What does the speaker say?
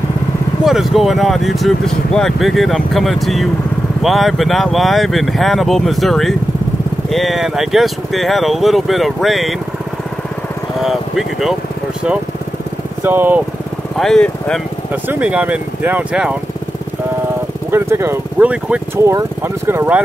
What is going on, YouTube? This is Black Bigot. I'm coming to you live, but not live, in Hannibal, Missouri. And I guess they had a little bit of rain a week ago or so. So I am assuming I'm in downtown. We're going to take a really quick tour. I'm just going to ride